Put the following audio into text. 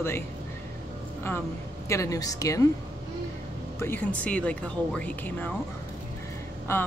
They get a new skin, but you can see like the hole where he came out.